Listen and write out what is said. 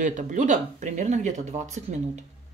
Это блюдо примерно где-то 20 минут.